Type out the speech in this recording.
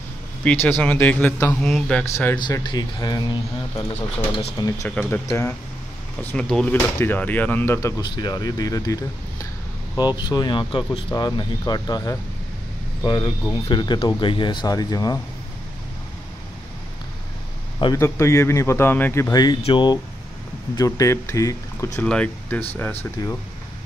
पीछे से मैं देख लेता हूँ बैक साइड से ठीक है या नहीं है। पहले सबसे पहले इसको नीचे कर देते हैं। और इसमें धूल भी लगती जा रही है और अंदर तक घुसती जा रही है धीरे धीरे। होप सो यहाँ का कुछ तार नहीं काटा है, पर घूम फिर के तो गई है सारी जगह। अभी तक तो ये भी नहीं पता हमें कि भाई जो टेप थी कुछ लाइक this ऐसे थी वो।